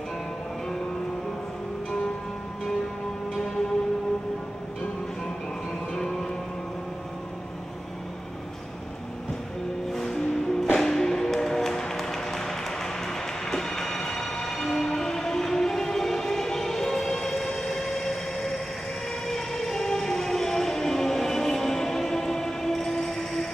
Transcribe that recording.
(no speech)